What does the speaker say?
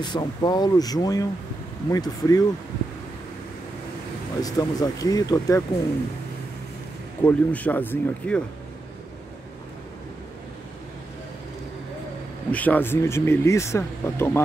São Paulo, junho, muito frio. Nós estamos aqui, tô até com... Colhi um chazinho aqui, ó. Um chazinho de melissa para tomar.